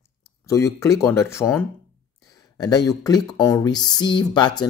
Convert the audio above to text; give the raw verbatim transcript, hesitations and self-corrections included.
So you click on the Tron and then you click on receive button.